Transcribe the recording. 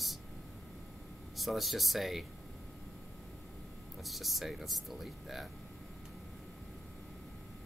So let's just say, let's delete that.